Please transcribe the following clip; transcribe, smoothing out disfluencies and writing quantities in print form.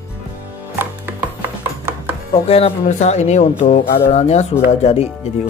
Oke, nah pemirsa, ini untuk adonannya sudah jadi. Jadi